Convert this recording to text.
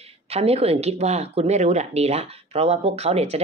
ทำให้คนอื่นคิดว่าคุณไม่รู้น่ะดีละ เพราะว่าพวกเขาเนี่ยจะ